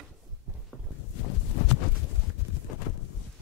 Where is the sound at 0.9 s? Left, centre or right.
Left.